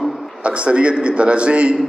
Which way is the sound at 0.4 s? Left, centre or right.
Right.